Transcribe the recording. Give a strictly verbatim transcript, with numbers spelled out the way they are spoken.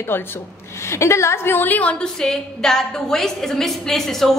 Also. In the last, we only want to say that the waste is a misplaced resource.